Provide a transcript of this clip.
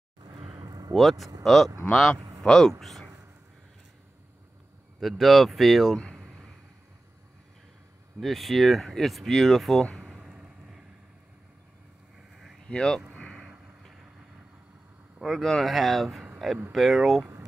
What's up, my folks? The Dovefield. This year, it's beautiful. Yep. We're gonna have a barrel